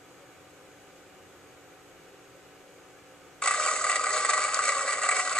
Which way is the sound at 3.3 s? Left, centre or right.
Centre.